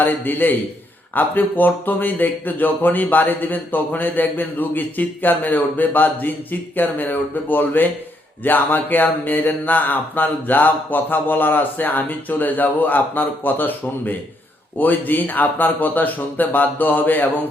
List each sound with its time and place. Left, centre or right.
0.0 s speech: left